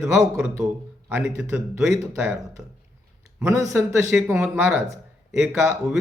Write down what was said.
भेदभाव करतो आणि तिथं द्वैत तयार होतं. म्हणून संत शेख मोहम्मद महाराज एका.